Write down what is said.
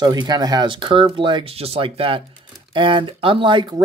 So he kind of has curved legs just like that. And unlike